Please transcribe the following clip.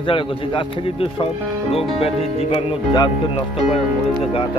করছি গাছ থেকে তো সব রোগ ব্যাধি জীবাণু জামকে নষ্ট করে মরে যে গাছ।